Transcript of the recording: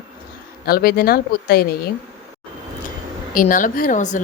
40 దినాలు పూర్తయినాయి. ఈ 40 రోజులు.